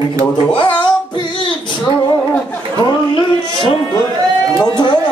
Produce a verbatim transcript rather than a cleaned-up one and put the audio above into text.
Lamado.